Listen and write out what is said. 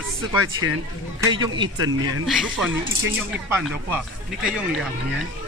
4块钱可以用一整年，如果你一天用一半的话，你可以用2年。